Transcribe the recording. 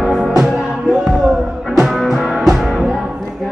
But I know, but I think.